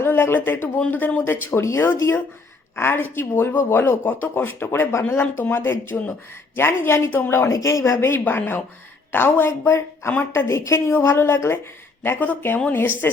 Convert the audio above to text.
ভালো লাগলে তো একটু বন্ধুদের মধ্যে ছড়িয়েও দিও। আর কি বলবো বলো, কত কষ্ট করে বানালাম তোমাদের জন্য। জানি জানি তোমরা অনেকেই এইভাবেই বানাও, তাও একবার আমারটা দেখে নিও ভালো লাগলে। দেখো তো কেমন এসছে।